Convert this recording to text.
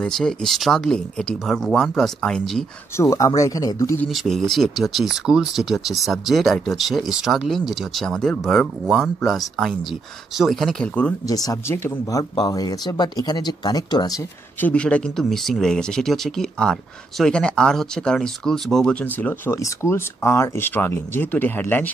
রয়েছে স্ট্রাগলিং, এটি verb one plus ING. So আমরা এখানে দুটি জিনিস পেয়ে গেছি, একটি হচ্ছে স্কুলস যেটি হচ্ছে সাবজেক্ট, আর একটি হচ্ছে স্ট্রাগলিং যেটি হচ্ছে আমাদের verb one plus ING. So এখানে খেয়াল করুন যে সাবজেক্ট এবং ভার্ব পাওয়া হয়ে গেছে, বাট এখানে যে কানেক্টর আছে সেই বিষয়টা কিন্তু মিসিং রয়ে গেছে, সেটি হচ্ছে কি আর। সো এখানে আর হচ্ছে কারণ স্কুলস বহুবচন ছিল, so schools are struggling, যেহেতু এটি হেডলাইন।